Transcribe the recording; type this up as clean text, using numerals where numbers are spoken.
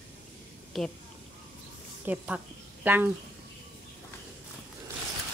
เก็บผักปลัง